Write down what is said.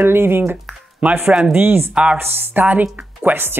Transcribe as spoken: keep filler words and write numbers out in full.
Living. My friend, these are static questions.